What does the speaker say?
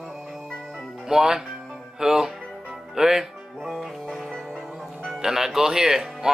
1, 2, 3. Then I go here.